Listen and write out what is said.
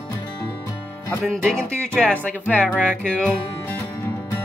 I've been digging through your trash like a fat raccoon.